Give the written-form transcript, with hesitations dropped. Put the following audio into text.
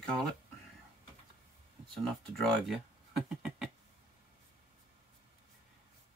Call it. It's enough to drive you.